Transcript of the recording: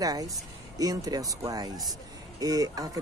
Entre as quais a